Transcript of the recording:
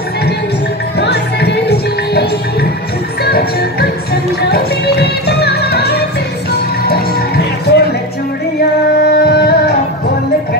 सजन जी, हाँ सजन जी, सोचो कुछ समझो मेरी बात को। बोले चूड़ियाँ बोले।